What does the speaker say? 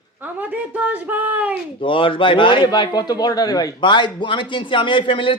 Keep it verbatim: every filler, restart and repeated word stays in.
আমাদের দশ ভাই। দশ ভাই। ভাই ওরে ভাই, কত বড়টা রে ভাই। ভাই, আমি চিনছি, আমি এই ফ্যামিলির।